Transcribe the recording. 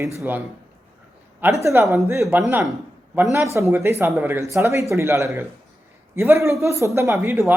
சொல்லுவாங்க. அடுத்ததாக வந்து வண்ணார் சமூகத்தை சார்ந்தவர்கள், சலவை தொழிலாளர்கள். இவர்களுக்கும் சொந்தமாக வீடு.